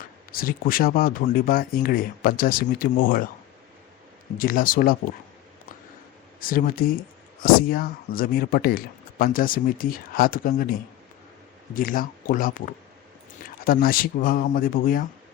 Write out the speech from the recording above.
श्री कुशाबा धोंडीबा इंगळे, पंचायत समिती मोहोळ, जिल्हा सोलापूर. श्रीमती असिया जमीर पटेल, पंचायत समिती हातकंगणी, जिल्हा कोल्हापूर. आता नाशिक विभागामध्ये बघूया.